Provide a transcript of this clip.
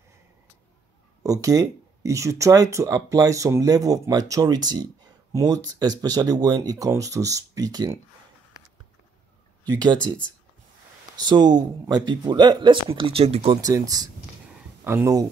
Okay? He should try to apply some level of maturity, most especially when it comes to speaking. You get it? So, my people, let's quickly check the contents and know.